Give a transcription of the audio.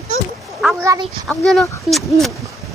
Ako gani, ako gano.